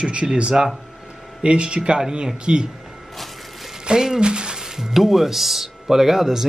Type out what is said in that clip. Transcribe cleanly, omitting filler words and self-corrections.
Utilizar este carinha aqui em 2 polegadas.